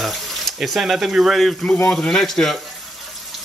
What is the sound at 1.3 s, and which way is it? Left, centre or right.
Speech, centre.